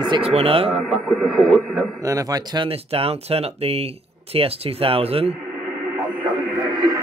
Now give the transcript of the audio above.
610. Backwards and forwards, you know. And if I turn this down, turn up the TS2000. I'm telling you, mate.